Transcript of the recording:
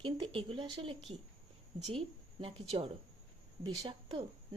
কিন্তু এগুলো আসলে কি? জীব নাকি জড়? বিষাক্ত?